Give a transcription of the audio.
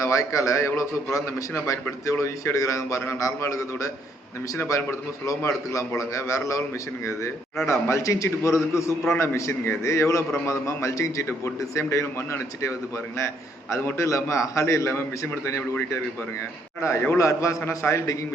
வாய்க்கால எவ்வளோ சூப்பராக இந்த மிஷினை பயன்படுத்தி எவ்வளோ ஈஸியாக எடுக்கிறாங்க பாருங்க. நார்மலாக எடுக்கிறத விட இந்த மிஷினை பயன்படுத்தும்போது சுலபமாக எடுத்துக்கலாம் போலங்க. வேற லெவல் மிஷினுங்க இது. அடடா, மல்ச்சிங் சீட்டு போகிறதுக்கு சூப்பரான மிஷினுங்க இது. எவ்வளோ பிரமாதமாக மல்ச்சிங் சீட்டை போட்டு சேம் டைமில் மண் அணைச்சிட்டே வந்து பாருங்களேன். அது மட்டும் இல்லாமல் ஆளே இல்லாமல் மிஷின் மட்டும் தனியாக அப்படி ஓடிட்டே இருக்கு பாருங்க. அடடா, எவ்வளோ அட்வான்ஸான சாயில் டிக்கிங்.